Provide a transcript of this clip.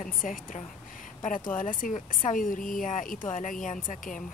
Ancestros, para toda la sabiduría y toda la guianza que hemos